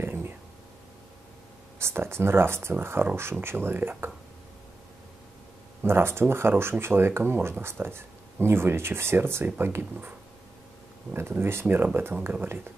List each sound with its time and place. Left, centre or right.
0.0 s a sound: right
1.8 s speech: right
5.8 s speech: right
11.1 s speech: right